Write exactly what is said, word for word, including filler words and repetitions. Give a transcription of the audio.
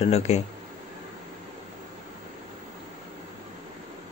Okay.